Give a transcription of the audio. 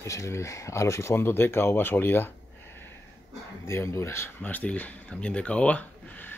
Es el alos y fondo de caoba sólida de Honduras. Mástil también de caoba.